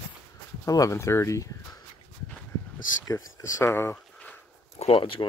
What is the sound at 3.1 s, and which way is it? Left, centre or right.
Speech, left.